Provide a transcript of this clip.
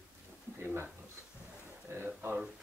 Det er Magnus. Og.